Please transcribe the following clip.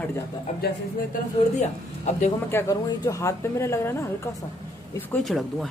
हट जाता है। अब जैसे इसने इतना छोड़ दिया, अब देखो मैं क्या करूँगा, ये जो हाथ पे मेरे लग रहा है ना हल्का सा, इसको ही छिड़क दूंगा।